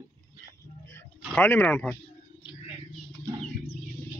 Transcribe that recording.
پھڑ عمران، پھڑ۔